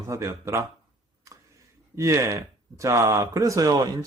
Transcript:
명사되었더라. 이에 자, 그래서요.